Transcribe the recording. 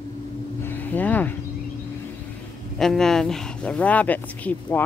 Yeah. And then the rabbits keep walking.